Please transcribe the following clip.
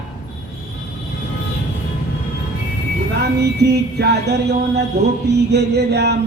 गुलामीची चादर येऊन झोपी गेलेल्या.